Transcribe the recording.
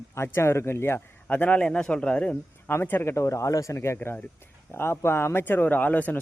அச்சம் இருக்கும் இல்லையா? அதனால் என்ன சொல்கிறாரு, அமைச்சர்கிட்ட ஒரு ஆலோசனை கேட்குறாரு. அப்போ அமைச்சர் ஒரு ஆலோசனை.